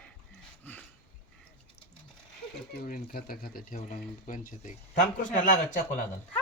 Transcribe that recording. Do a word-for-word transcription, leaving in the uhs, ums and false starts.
पिवळीन खाता खाता ठेवला मी पंचायत आहे. थांब कृष्णा, लागत चाकू लागल.